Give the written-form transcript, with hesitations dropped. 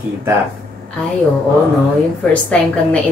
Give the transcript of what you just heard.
Kita. Ay, oo, no? Yung first time kang na.